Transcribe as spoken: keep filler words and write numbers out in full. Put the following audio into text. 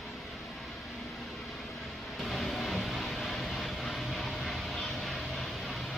(no speech)